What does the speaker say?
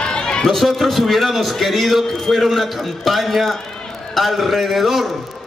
Nosotros hubiéramos querido que fuera una campaña alrededor.